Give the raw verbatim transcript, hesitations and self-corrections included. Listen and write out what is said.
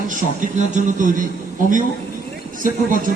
Shot kick নেওয়ার জন্য তৈরি অমিয়, সেভ করবার জন্য।